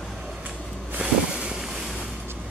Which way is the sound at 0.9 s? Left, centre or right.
Right.